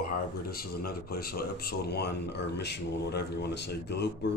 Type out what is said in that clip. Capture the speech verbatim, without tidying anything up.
Harbor. This is another place. So episode one or mission one, whatever you want to say. Glooper.